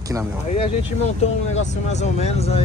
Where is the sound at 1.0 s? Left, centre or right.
Left.